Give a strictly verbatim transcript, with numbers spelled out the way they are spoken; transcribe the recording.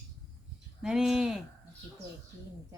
นี่นี่ มันสิแตกขี้มันจะ